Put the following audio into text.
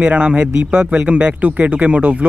मेरा नाम है Deepak, welcome back to K2K moto vlog.